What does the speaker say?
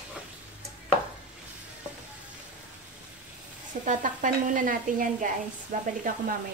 So, tatakpan muna natin yan guys. Babalik ako mamaya.